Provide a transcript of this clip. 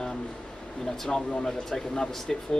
You know, tonight we wanted to take another step forward.